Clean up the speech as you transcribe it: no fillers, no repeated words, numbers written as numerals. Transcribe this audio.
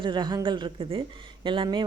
ரகங்கள் இருக்குது. எல்லாமே.